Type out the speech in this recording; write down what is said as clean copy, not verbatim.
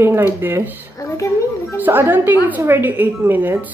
Like this. Look at me, look at me. So I don't think it's already 8 minutes.